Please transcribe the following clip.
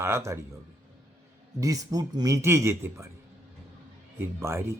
তাড়াতাড়ি হবে, ডিসপুট মিটে যেতে পারে। এর বাইরে।